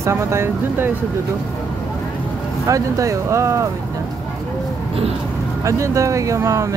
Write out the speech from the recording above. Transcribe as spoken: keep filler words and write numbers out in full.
Sama tayo. Dun tayo sa dulo. Ah, dun tayo. Ah, wait na. Ah, dun tayo kay Mama.